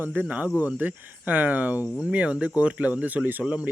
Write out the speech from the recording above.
வந்து நாகு வந்து உண்மையை வந்து கோர்ட்டில் வந்து சொல்ல முடியாது.